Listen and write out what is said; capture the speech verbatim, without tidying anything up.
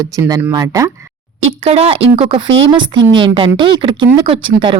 వచ్చిందనమాట. ఇక్కడ ఇంకొక ఫేమస్ థింగ్ ఏంటంటే, ఇక్కడ కిందకు వచ్చిన తర్వాత.